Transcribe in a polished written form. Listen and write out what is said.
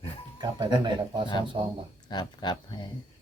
กลับไปทางไหนล่ะพอ22บ่ ครับกลับให้